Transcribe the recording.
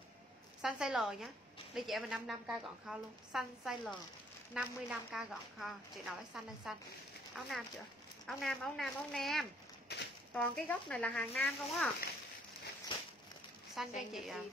Xanh size L nhá. Đi chị em mình 55k gọn kho luôn. Xanh size L 55k gọn kho. Chị nào lấy xanh lên xanh. Áo nam chưa? Áo nam, áo nam, áo nam. Toàn cái góc này là hàng nam không á. Xanh cho chị.